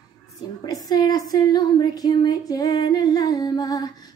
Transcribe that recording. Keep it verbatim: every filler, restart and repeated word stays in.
Siempre serás el hombre que me llena el alma.